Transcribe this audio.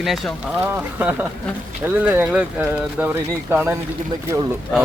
അല്ലല്ല, ഞങ്ങള് എന്താ പറയുക, ഇനി കാണാനിരിക്കുന്നൊക്കെ ഉള്ളൂ.